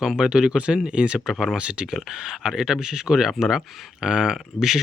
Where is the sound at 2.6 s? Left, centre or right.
Centre.